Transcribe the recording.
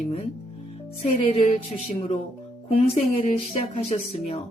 세례를 주심으로 공생애를 시작하셨으며.